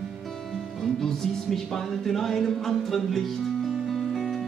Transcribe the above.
Und du siehst mich bald in einem anderen Licht.